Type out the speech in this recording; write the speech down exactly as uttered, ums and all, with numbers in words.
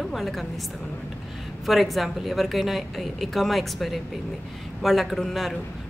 వాళ్ళకి అందిస్తాం అనమాట. ఫర్ ఎగ్జాంపుల్, ఎవరికైనా ఇకామా ఎక్స్పైర్ అయిపోయింది, వాళ్ళు అక్కడ ఉన్నారు.